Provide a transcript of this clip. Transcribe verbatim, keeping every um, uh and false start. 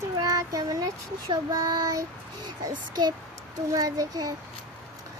বন্ধুরা, কেমন আছেন সবাই? আজকে তোমরা দেখে।